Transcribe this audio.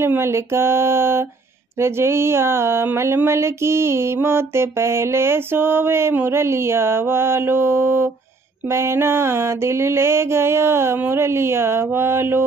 मलमल का। रजैया मलमल की मोते पहले सोवे मुरलिया वालो, बहना दिल ले गया मुरलिया वालो।